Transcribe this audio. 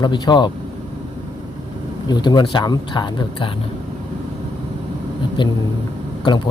รับผิดชอบ อยู่จำนวน3ฐานปฏิบัติการนะ เป็น กำลังพล